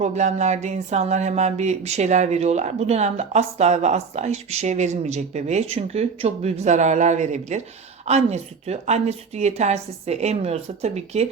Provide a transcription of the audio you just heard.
Problemlerde insanlar hemen bir şeyler veriyorlar. Bu dönemde asla ve asla hiçbir şey verilmeyecek bebeğe. Çünkü çok büyük zararlar verebilir. Anne sütü yetersizse, emmiyorsa tabii ki.